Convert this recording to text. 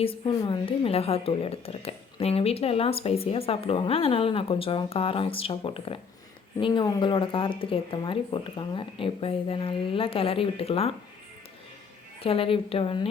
Teaspoon வந்து மிளகாத்தூள் எடுத்திருக்கேன். எங்கள் வீட்டில் எல்லாம் ஸ்பைஸியாக சாப்பிடுவாங்க, அதனால் நான் கொஞ்சம் காரம் எக்ஸ்ட்ரா போட்டுக்கிறேன். நீங்கள் உங்களோட காரத்துக்கு ஏற்ற மாதிரி போட்டுக்கோங்க. இப்போ இதை நல்லா கிளறி விட்டுக்கலாம். கிளறி விட்ட உடனே.